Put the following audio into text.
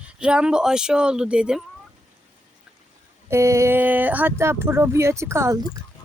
Rambo aşı oldu dedim. Hatta probiyotik aldık.